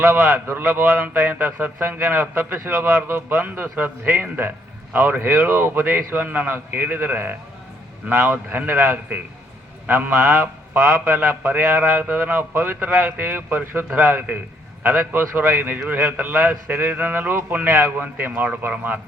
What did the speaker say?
ದುರ್ಲಭವಾದಂಥ ಇಂಥ ಸತ್ಸಂಗ ನಾವು ತಪ್ಪಿಸಿಕೊಳ್ಳಬಾರ್ದು. ಬಂದು ಶ್ರದ್ಧೆಯಿಂದ ಅವ್ರು ಹೇಳುವ ಉಪದೇಶವನ್ನು ನಾವು ಕೇಳಿದರೆ ನಾವು ಧನ್ಯರಾಗ್ತೀವಿ. ನಮ್ಮ ಪಾಪ ಎಲ್ಲ ಪರಿಹಾರ ಆಗ್ತದೆ, ನಾವು ಪವಿತ್ರರಾಗ್ತೀವಿ, ಪರಿಶುದ್ಧರಾಗ್ತೀವಿ. ಅದಕ್ಕೋಸ್ಕರವಾಗಿ ನಿಜವೂ ಹೇಳ್ತಾರಲ್ಲ, ಶರೀರದಿಂದಲೂ ಪುಣ್ಯ ಆಗುವಂತೆ ಮಾಡು ಪರಮಾತ್ಮ.